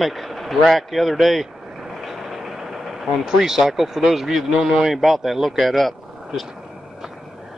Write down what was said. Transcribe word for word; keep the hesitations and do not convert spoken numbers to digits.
Rack the other day on Freecycle. For those of you that don't know anything about that, look that up. Just.